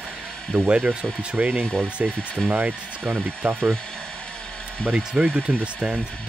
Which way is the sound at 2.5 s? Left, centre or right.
Right.